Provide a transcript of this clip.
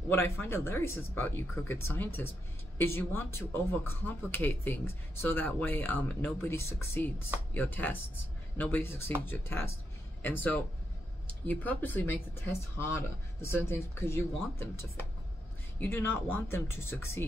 What I find hilarious is about you crooked scientists is you want to overcomplicate things so that way nobody succeeds your tests. Nobody succeeds your test. And so you purposely make the test harder, the certain things, because you want them to fail. You do not want them to succeed.